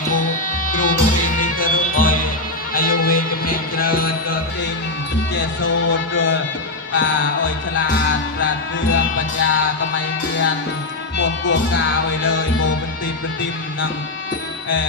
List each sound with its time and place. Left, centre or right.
0.1 s music: left
5.6 s music: left
8.9 s music: left
11.2 s music: left